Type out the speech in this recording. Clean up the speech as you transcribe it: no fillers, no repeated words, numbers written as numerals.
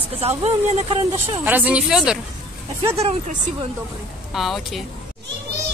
Сказал, вы у меня на карандаше уже Разве не сидите. Федор? А Федор, он красивый, он добрый. А, окей.